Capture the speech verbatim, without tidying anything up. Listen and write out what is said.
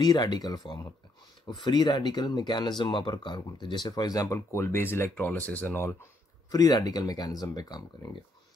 Free radical form होता है, वो free radical mechanism वहाँ पर काम करते हैं। जैसे for example Kolbe's electrolysis and all, free radical mechanism पे काम करेंगे।